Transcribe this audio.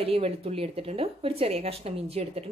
വലിയ വെളുത്തുള്ളി എടുത്തിട്ടുണ്ട്, ഒരു ചെറിയ കഷ്ണം ഇഞ്ചി എടുത്തിട്ടുണ്ട്.